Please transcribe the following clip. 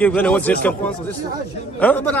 Iwdan wa tzir kan. Ha?